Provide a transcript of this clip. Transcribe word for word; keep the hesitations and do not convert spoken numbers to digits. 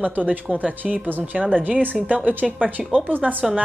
Toda de contratipos, não tinha nada disso, então eu tinha que partir ou para os nacionais.